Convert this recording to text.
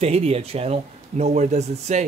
Stadia channel, nowhere does it say.